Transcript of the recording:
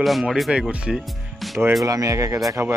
Modify করছি, তো এগুলো আমি একে একে দেখাবো।